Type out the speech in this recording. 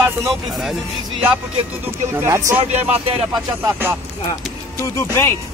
Não preciso desviar, porque tudo aquilo que absorve é matéria pra te atacar. Tudo bem.